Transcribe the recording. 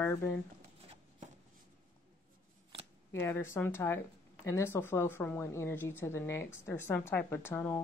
Bourbon. Yeah, there's some type, and this will flow from one energy to the next. There's some type of tunnel.